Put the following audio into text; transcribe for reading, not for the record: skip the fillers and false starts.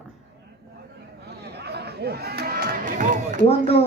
ಒಂದು.